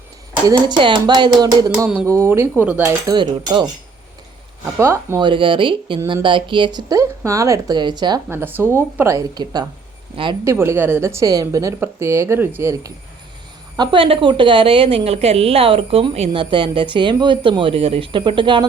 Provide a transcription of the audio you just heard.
ഇതിന് ചേമ്പായതുകൊണ്ട് ഇരുന്ന് ഒന്നും കൂടി കുറുതായിട്ട് വരും കേട്ടോ. അപ്പോൾ മോരുകറി ഇന്നുണ്ടാക്കി വെച്ചിട്ട് നാളെ എടുത്ത് കഴിച്ചാൽ നല്ല സൂപ്പറായിരിക്കും കേട്ടോ. അടിപൊളി കറി. ഇതിന്റെ ചേമ്പിനൊരു പ്രത്യേക രുചിയായിരിക്കും. അപ്പോൾ എന്റെ കൂട്ടുകാരെ, നിങ്ങൾക്ക് എല്ലാവർക്കും ഇന്നത്തെ എന്റെ ചേമ്പ് വിത്ത് മോരുകറി ഇഷ്ടപ്പെട്ട് കാണും.